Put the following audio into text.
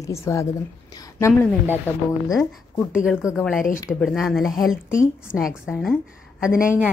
സ്വാഗതം. നമ്മളിന്ന് ഉണ്ടാക്കാൻ പോകുന്നത് കുട്ടികൾക്കൊക്കെ വളരെ ഇഷ്ടപ്പെടുന്ന നല്ല ഹെൽത്തി സ്നാക്സാണ്. അതിനായി ഞാൻ